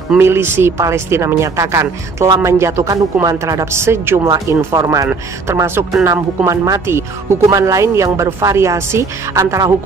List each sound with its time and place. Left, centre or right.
0.2 s speech: right